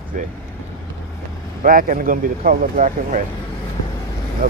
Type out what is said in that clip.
Day. Black and it's gonna be the color black and red. No.